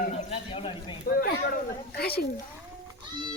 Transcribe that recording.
காசு.